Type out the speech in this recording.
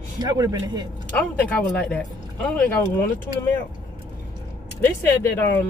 That would have been a hit. I don't think I would like that. I don't think I would want a tuna melt. They said that.